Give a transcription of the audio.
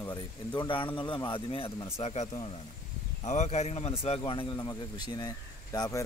പറയും. എന്തുകൊണ്ടാണെന്നുള്ളത് നമ്മൾ ആദ്യമേ അത് മനസ്സിലാക്കാത്തതുകൊണ്ടാണ്. ആ കാര്യങ്ങൾ മനസ്സിലാക്കുകയാണെങ്കിൽ നമുക്ക് കൃഷിനെ ലാഭകരമായി.